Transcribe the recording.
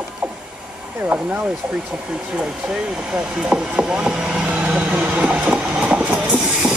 Here are the now is 323202 with the 1341.